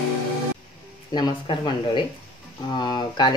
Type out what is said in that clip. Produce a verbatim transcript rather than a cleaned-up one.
नमस्कार मंडळी, काल.